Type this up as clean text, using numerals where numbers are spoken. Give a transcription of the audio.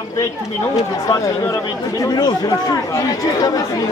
20 minuti, un quarto d'ora, 20 minuti. Circa 20 minuti.